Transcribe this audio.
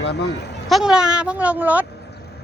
อะไรมั่ง เพิ่งลาเพิ่งลงรถ